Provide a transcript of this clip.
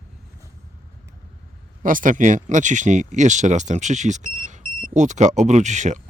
Następnie naciśnij jeszcze raz ten przycisk. Łódka obróci się.